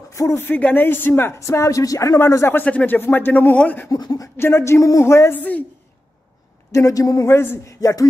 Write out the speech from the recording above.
Full Figure ne Isima simanya biki biki, ate nomala nozaako statement evuma General Jim Muhwezi. General Jim Muhwezi.